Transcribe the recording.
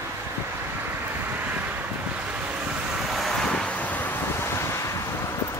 (no speech)